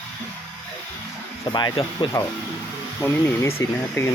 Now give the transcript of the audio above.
สบายตัวผู้เฒ่า บ่มีหนี้มีสินนะตื่น